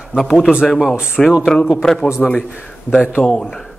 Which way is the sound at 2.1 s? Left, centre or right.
Left.